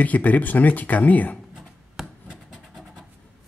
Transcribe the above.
Υπήρχε περίπτωση να μην έχει και καμία.